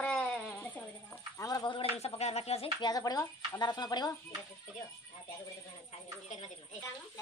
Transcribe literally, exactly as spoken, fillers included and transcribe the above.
ଆମର ବହୁତ ଗୁଡ଼େ ଜିନିଷ ପକାଇବାର ବାକି ଅଛି। ପିଆଜ ପଡ଼ିବ, ଅଦା ରସୁଣ ପଡ଼ିବ।